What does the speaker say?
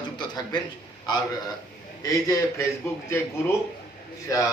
যুক্ত থাকবেন। আর এই যে ফেসবুক যে গুরু।